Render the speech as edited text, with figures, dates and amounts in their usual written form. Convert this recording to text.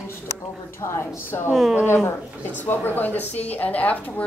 Over time, so whatever, it's what we're going to see, and afterwards.